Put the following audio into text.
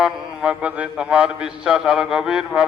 মগজে তোমার বিশ্বাস আরো গভীর ভাবে।